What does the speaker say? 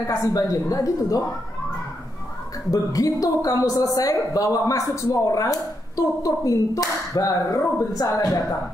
Kasih banjir. Nggak gitu dong. Begitu kamu selesai, bawa masuk semua orang, tutup pintu, baru bencana datang.